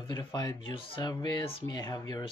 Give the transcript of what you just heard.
Verified View Service. May I have your